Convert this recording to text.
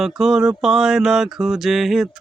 যখন পায় না খুঁজে।